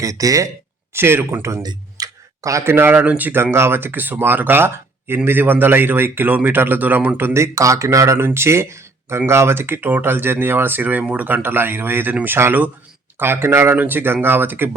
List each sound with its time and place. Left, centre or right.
0.0 s speech: right
0.9 s speech: right
1.6 s clicking: right
3.0 s speech: centre
7.3 s speech: right